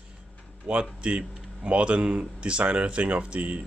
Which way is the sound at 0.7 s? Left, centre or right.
Right.